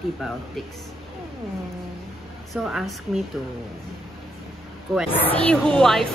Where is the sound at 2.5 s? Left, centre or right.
Centre.